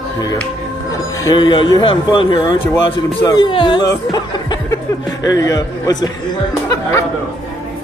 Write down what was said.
Here you go. Here you go. You're having fun here, aren't you? Watching them suffer. Yes. You love. Here you go. What's it? How y'all doing?